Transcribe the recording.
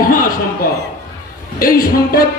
মহাসম্পদ। এই সম্পদ।